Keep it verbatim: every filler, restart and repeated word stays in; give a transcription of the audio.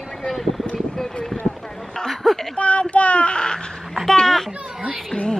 I feel it's.